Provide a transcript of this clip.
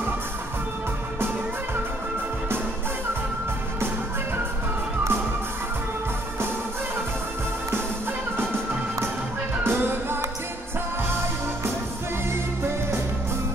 Girl, I get tired of sleeping.